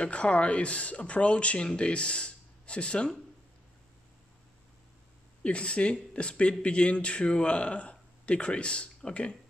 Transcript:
A car is approaching this system. You can see the speed begin to decrease. Okay.